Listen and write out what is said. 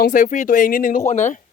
ลองเซลฟี่ตัวเองนิดนึงทุกคนนะ